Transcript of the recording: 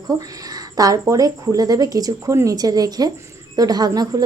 তারপরে খুলে দেবে কিছুক্ষণ নিচে রেখে। তো ঢাকনা খুলে।